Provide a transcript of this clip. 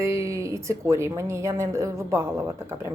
І цикорій. Мені я не вибаглива така прям.